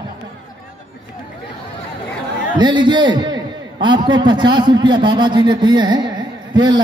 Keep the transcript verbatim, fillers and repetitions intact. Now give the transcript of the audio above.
ले लीजिए, आपको पचास रुपया बाबा जी ने दिए हैं तेल।